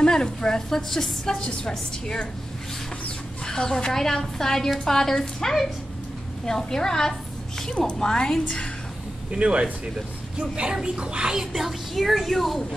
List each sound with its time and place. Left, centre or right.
0.0 s a woman's voice: centre
3.4 s a woman's voice: centre
9.3 s speech: right; by 12.6 s centre